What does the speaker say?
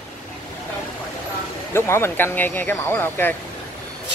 Đúc mẫu mình canh ngay ngay cái mẫu là ok.